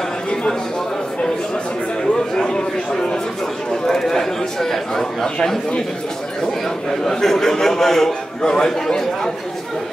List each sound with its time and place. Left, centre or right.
0.3 s a sound: centre
2.3 s chatter: centre
3.8 s a man's voice: centre
7.1 s speech: centre